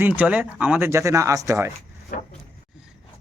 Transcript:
দিন চলে, আমাদের যাতে না আসতে হয়।